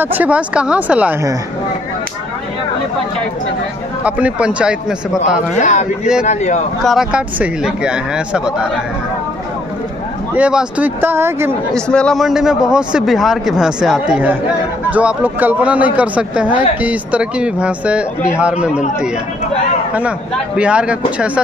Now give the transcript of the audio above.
अच्छे भैंस कहाँ से लाए हैं? अपनी पंचायत में से बता रहे हैं। ये काराकाट से ही लेके आए हैं ऐसा बता रहे हैं। ये वास्तविकता है कि इस मेला मंडी में बहुत से बिहार की भैंसें आती हैं, जो आप लोग कल्पना नहीं कर सकते हैं कि इस तरह की भी भैंसें बिहार में मिलती है, है ना। बिहार का कुछ ऐसा।